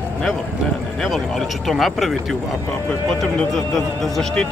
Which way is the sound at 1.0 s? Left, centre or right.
Centre.